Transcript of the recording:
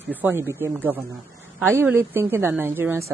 Before he became governor. Are you really thinking that Nigerians